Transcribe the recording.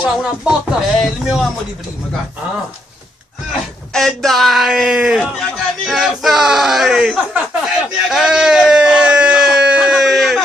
C'ha una botta. È il mio amo di prima, cazzo. Ah. E dai! E dai!